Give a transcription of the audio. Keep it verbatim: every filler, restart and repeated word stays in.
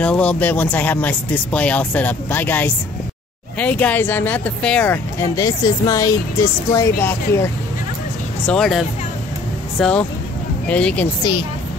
In a little bit once I have my display all set up. Bye guys. Hey guys, I'm at the fair, and this is my display back here. Sort of. So, as you can see,